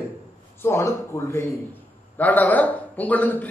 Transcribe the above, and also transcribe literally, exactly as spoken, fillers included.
So அணுக்கொள்கை. டால்டாவை பொங்கல்லேருந்து.